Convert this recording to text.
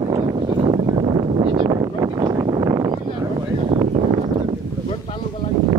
गोठ पाल्नको लागि।